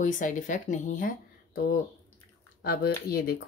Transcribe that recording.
कोई side effect नहीं है। तो अब ये देखो।